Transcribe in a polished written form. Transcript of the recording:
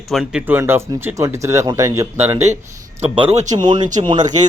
22.5 నుంచి 23 దాకా ఉంటాయని చెప్తున్నారండి. ఇక బరువు వచ్చి 3 నుంచి 3.5 కేజీ.